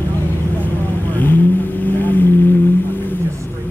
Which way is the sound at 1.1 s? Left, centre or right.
Left.